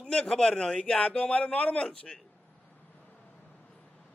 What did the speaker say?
ને ખબર ન હોય કે આ તો અમારે નોર્મલ છે.